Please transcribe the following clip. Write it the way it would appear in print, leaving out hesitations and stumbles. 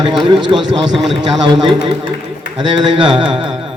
గౌరవించుకోవాల్సిన అవసరం మనకి చాలా ఉంది. అదేవిధంగా.